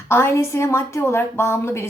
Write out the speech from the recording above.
Ailesine maddi olarak bağımlı biri.